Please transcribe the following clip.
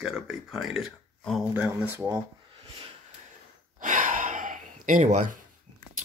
Got to be painted all down this wall. Anyway.